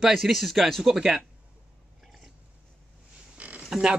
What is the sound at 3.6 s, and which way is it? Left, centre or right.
Speech, centre.